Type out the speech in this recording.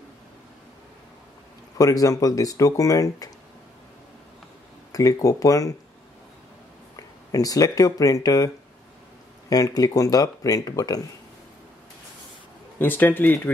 For example, this document, click open and select your printer and click on the print button. Instantly it will